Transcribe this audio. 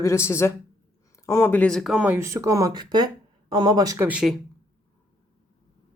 Biri size. Ama bilezik, ama yüzük, ama küpe, ama başka bir şey.